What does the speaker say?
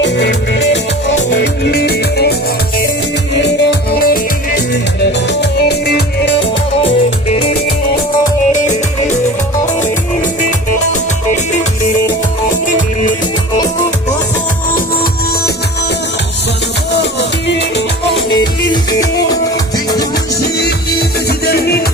Teknoloji nimeti de.